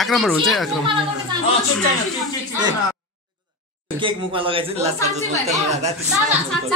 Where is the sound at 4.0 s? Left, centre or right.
Centre.